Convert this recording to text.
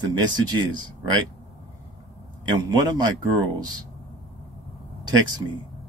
The message is, right? And one of my girls texts me.